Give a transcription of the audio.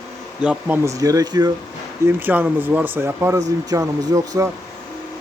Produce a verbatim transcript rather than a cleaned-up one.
Yapmamız gerekiyor. İmkanımız varsa yaparız, imkanımız yoksa.